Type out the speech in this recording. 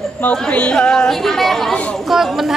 เมาคลี ก็มัน